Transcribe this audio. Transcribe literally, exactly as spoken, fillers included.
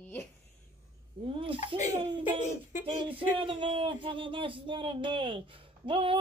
We'll see you for the next little day.